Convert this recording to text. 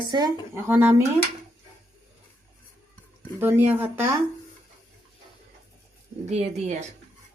এখন আমি ধনিয়া পাতা দিয়ে দিয়ে।